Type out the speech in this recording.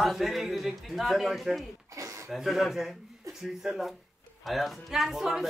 Nereye gidecektik? Daha belli değil. Ben Switzerland. Hayatın Yani sonuç.